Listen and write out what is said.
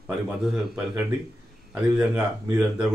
వారి మద్దతు పలకండి. అదేవిధంగా మీరందరూ.